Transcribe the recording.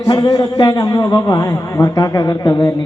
ખબર કાંઈ ના બાપા, હે મારા કાકા કરતા બહાર.